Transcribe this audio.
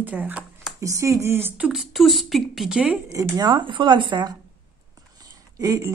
Ici, ils disent tous pique-piquer, eh bien, il faudra le faire. Et